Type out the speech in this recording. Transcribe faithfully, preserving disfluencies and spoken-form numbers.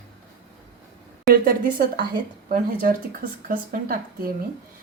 तीळ तर दिसत आहेत, पण ह्याच्यावरती खसखस पण टाकते मी.